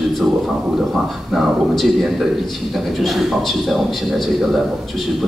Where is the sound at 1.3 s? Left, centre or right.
Centre.